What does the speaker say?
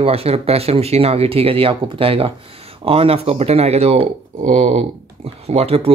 Washer pressure machine आ गई, ठीक है जी। आपको बताएगा ऑन ऑफ का बटन आएगा जो वाटर प्रूफ।